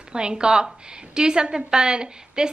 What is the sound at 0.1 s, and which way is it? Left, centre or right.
A woman's voice, right.